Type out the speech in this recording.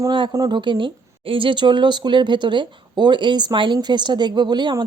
মনে হয় এখনও ঢোকেনি। এই যে চললো স্কুলের ভেতরে, ওর এই স্মাইলিং ফেসটা দেখবে বলেই আমাদের।